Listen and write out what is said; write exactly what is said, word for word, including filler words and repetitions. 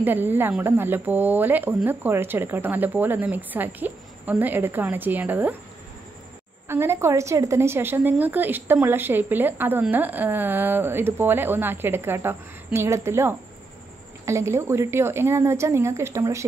ഇതെല്ലാം കൂടെ നല്ലപോലെ ഒന്ന് കുഴച്ചെടുക്കുക കേട്ടോ. നല്ലപോലെ ഒന്ന് മിക്സാക്കി ഒന്ന് എടുക്കുകയാണ് ചെയ്യേണ്ടത്. അങ്ങനെ കുഴച്ചെടുത്തതിന് ശേഷം നിങ്ങൾക്ക് ഇഷ്ടമുള്ള ഷേപ്പിൽ അതൊന്ന് ഇതുപോലെ ഒന്നാക്കിയെടുക്കുക കേട്ടോ. നീളത്തിലോ അല്ലെങ്കിൽ ഉരുട്ടിയോ എങ്ങനെയാണെന്ന് വെച്ചാൽ നിങ്ങൾക്ക് ഇഷ്ടമുള്ള.